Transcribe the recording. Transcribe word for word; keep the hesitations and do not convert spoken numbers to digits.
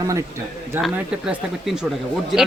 জার্মানিরটা জার্মানিরটা price থাকবে তিনশো টাকা, অরিজিনাল।